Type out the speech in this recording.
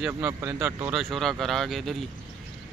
अपना परिंदा टोरा शोरा करा के इधर ही।